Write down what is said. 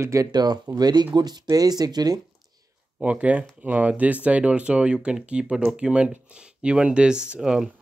Get a very good space actually. Okay, this side also you can keep a document. Even this.